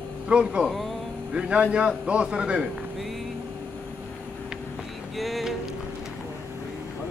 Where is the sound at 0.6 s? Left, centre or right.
Centre.